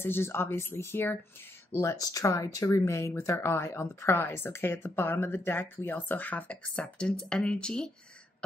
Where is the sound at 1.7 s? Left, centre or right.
Left.